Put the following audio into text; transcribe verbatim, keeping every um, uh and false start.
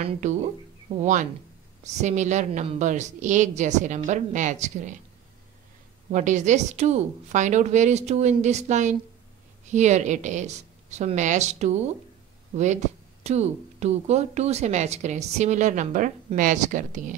One two one. Similar numbers, एक जैसे number match करें। What is this? Two. Find out where is two in this line. Here it is. So match two with two. Two को to से match करें, similar number match कर दिए।